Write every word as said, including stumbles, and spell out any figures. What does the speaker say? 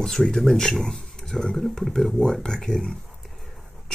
Three-dimensional. So I'm going to put a bit of white back in.